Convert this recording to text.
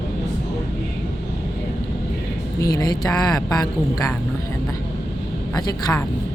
นี่เลยจ้าป่าโกงกางเนาะเห็นปะ เราจะข้าม